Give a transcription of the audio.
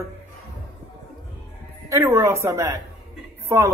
Anywhere else I'm at, follow.